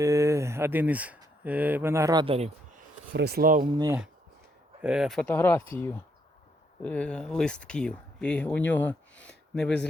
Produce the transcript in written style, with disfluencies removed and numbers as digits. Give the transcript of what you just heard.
Один із виноградарів прислав мені фотографію листків. І у нього не визріває.